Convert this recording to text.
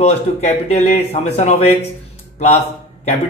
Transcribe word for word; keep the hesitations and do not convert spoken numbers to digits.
Equals to capital A summation of x plus capital.